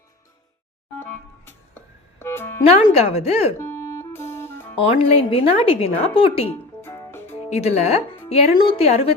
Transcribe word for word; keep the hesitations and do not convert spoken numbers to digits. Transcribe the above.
நான்காவது ஆன்லைன் வினாடி வினா போட்டி. இதுல இருநூத்தி அறுபத்தி.